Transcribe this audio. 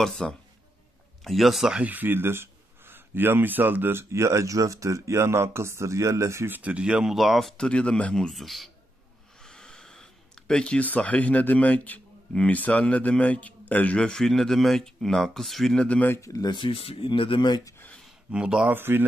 Varsa ya sahih fiildir, ya misaldir, ya ecveftir, ya nakıstır, ya lefiftir, ya mudaaftır ya da mehmuzdur. Peki sahih ne demek? Misal ne demek? Ecvef fiil ne demek? Nakıs fiil ne demek? Lefif fiil ne demek? Mudaaf fiil